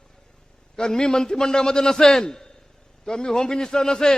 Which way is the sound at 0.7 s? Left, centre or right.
Left.